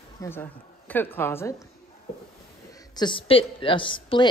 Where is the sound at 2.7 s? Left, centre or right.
Centre.